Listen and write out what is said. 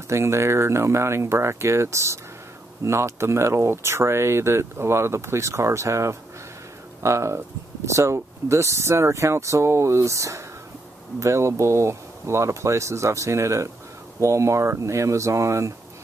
Nothing there, no mounting brackets, not the metal tray that a lot of the police cars have. So this center console is available a lot of places. I've seen it at Walmart and Amazon.